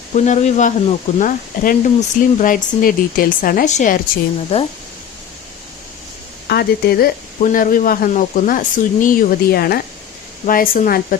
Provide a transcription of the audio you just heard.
പുനർവിവാഹം നോക്കുന്ന രണ്ട് മുസ്ലിം ബ്രൈഡ്സിന്റെ ഡീറ്റെയിൽസാണ് ഷെയർ ചെയ്യുന്നത്. ആദ്യത്തേത് പുനർവിവാഹം നോക്കുന്ന സുന്നി യുവതിയാണ്. വയസ്സ്.